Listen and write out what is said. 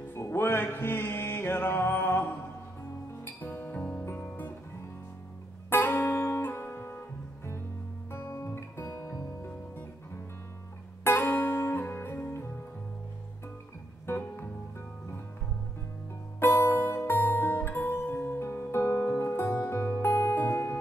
for working at all.